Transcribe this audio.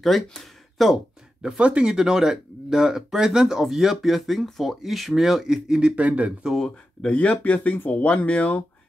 Okay, so the first thing you need to know that the presence of ear piercing for each male is independent. So the ear piercing for one male